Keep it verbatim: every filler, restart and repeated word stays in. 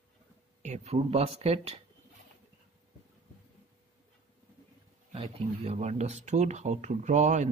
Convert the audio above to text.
A fruit basket. I think you have understood how to draw. In